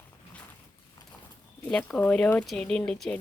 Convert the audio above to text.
ഇതിലൊക്കെ ഓരോ ചെടിയുണ്ട്. ചെടി.